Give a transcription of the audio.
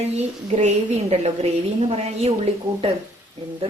ഈ ഗ്രേവി ഉണ്ടല്ലോ, ഗ്രേവി എന്ന് പറയാൻ ഈ ഉള്ളിക്കൂട്ട് എന്തൊരു